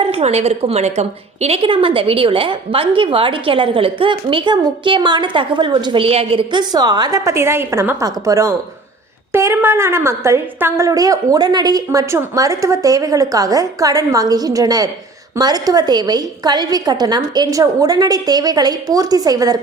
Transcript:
அனைவருக்கும் வணக்கம். இன்னைக்கு நம்ம அந்த வீடியோல வங்கி வாடிக்கையாளர்களுக்கு மிக முக்கியமான தகவல் ஒன்று வெளியாகி இருக்கு. ஸோ அதை பத்தி தான் இப்போ நம்ம பார்க்க போறோம். பெரும்பாலான மக்கள் தங்களுடைய உடனடி மற்றும் மருத்துவ தேவைகளுக்காக கடன் வாங்குகின்றனர். மருத்துவ தேவை, கல்வி கட்டணம் என்ற உடனடி தேவைகளை பூர்த்தி செய்வதற்கு.